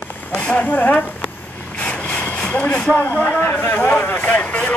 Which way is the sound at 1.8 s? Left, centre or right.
Left.